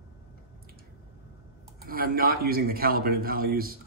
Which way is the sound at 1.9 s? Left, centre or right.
Right.